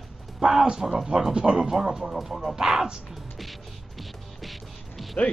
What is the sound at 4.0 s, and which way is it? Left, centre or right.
Music, centre.